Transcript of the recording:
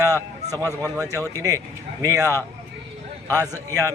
समाज बांधवांच्या वतीने मी आज या.